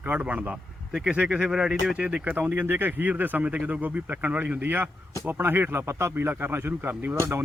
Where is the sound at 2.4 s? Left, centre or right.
Right.